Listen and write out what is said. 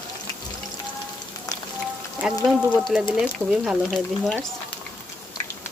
একদম ডুবো তেলে দিলে খুবই ভালো হয় ভিউয়ার্স।